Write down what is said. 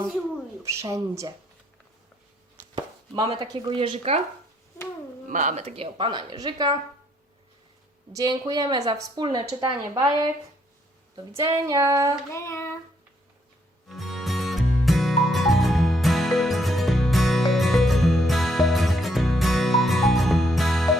Wszędzie. Mamy takiego jeżyka? Mamy takiego pana jeżyka. Dziękujemy za wspólne czytanie bajek. Do widzenia. Do widzenia.